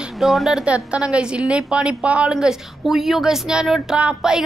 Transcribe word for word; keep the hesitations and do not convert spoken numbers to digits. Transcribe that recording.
ഡോണിന്റെ അടുത്ത് എത്തണം ഗൈസ്, ഇല്ലേ പണി പാളും ഗൈസ്. ഉയ്യോ ഗൈസ്, ഞാനൊരു ട്രാപ്പായി.